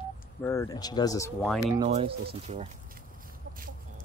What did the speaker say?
Bird, and she does this whining noise. Listen to her.